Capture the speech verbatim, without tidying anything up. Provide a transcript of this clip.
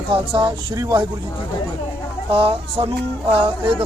خالصہ، شری واہگرو جی کی فتح۔ ا، سانوں ا، ایہہ۔